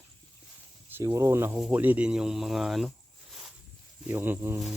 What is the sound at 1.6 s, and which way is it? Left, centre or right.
Speech, right.